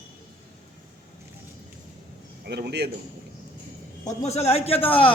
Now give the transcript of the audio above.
అందరం ఉండి చేద్దాం. పద్మశాలి ఐక్యత.